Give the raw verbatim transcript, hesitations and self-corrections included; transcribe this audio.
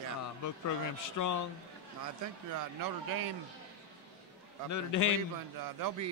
Uh, both programs strong. I think uh, Notre Dame. Notre Dame. Cleveland, uh, they'll be.